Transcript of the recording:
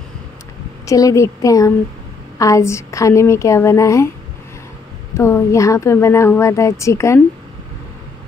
चलिए देखते हैं हम आज खाने में क्या बना है। तो यहाँ पे बना हुआ था चिकन।